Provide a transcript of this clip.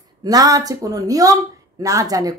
না আছে কোনো নিয়ম, না জানে।